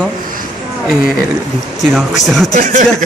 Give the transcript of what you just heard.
E ti do questa notizia.